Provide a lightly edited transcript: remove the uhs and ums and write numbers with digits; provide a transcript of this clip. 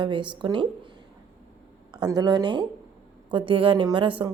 వేసుకుని అందులోనే కొద్దిగా నిమ్మరసం.